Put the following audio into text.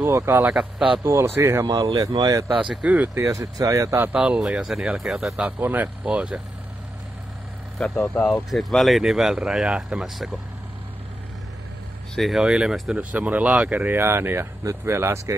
Tuo kalkattaa tuolla siihen malliin, että me ajetaan se kyyti ja sitten se ajetaan talliin ja sen jälkeen otetaan kone pois ja katsotaan, onko siitä välinivel räjähtämässä, kun siihen on ilmestynyt semmonen laakeriääni ja nyt vielä äsken.